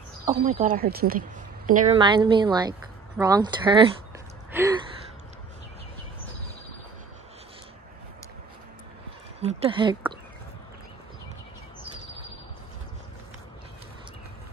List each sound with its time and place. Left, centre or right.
0.5 s a woman's voice: right
4.5 s gasp: centre
9.4 s a woman's voice: centre